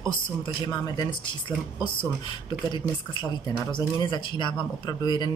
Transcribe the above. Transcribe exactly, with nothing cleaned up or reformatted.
osm, takže máme den s číslem osm. Kdo tedy dneska slavíte narozeniny, začíná vám opravdu jeden.